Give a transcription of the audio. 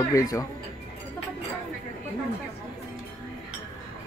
Bridge, oh.